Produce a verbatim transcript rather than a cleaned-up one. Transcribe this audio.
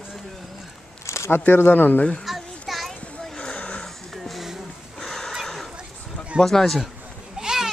आत्तिएर जानुहुन्न कि? बस्न आइस।